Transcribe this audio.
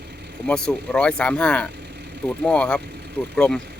โคมัตสุ135ตูดหม้อครับ ตูดกลม